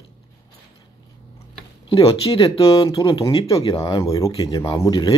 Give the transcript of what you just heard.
근데 어찌 됐든 둘은 독립적이라 뭐 이렇게 이제 마무리를 해.